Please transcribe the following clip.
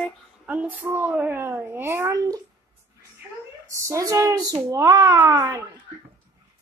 On the floor, and Scissors won.